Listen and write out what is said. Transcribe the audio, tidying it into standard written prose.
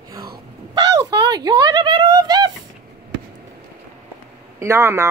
Bowser, you're in the middle of this? No, I'm out.